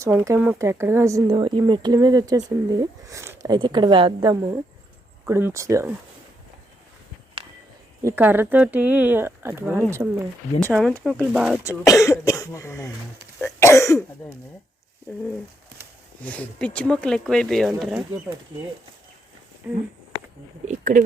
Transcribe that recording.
వంకాయ మొక్క ఎక్కడ కాసిందో ఈ మెట్ల మీద వచ్చేసింది. అయితే ఇక్కడ వేద్దాము, ఇక్కడ ఉంచుదాం. ఈ కర్రతోటి అటు వాల్చమ్మ. చామంతి మొక్కలు బాగా వచ్చాయి. పిచ్చి మొక్కలు ఎక్కువైపోయి ఉంటారా ఇక్కడ.